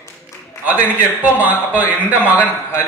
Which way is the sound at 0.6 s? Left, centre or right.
Right.